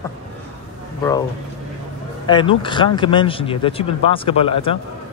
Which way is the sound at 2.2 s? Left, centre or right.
Centre.